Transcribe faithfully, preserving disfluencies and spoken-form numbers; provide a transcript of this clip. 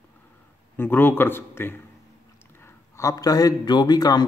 Grow कर सकते हैं। आप चाहे जो भी काम।